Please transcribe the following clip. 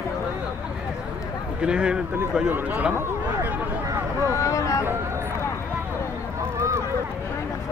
¿Quién es el técnico de ellos, Lorenzo Lamas?